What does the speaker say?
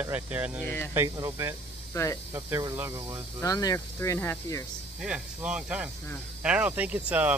Right there, and then there's a faint little bit, but up there where the logo was. But it's on there for 3.5 years. Yeah, it's a long time. Yeah. And I don't think it's